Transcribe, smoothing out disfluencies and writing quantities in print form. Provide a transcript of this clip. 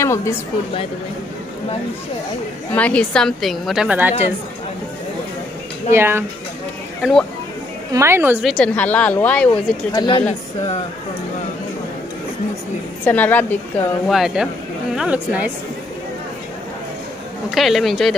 Name of this food, by the way? Mahi something, whatever that is. Yeah. And what mine was written halal. Why was it written halal? Halal is from Muslim. It's an Arabic word. That looks nice. Okay, let me enjoy the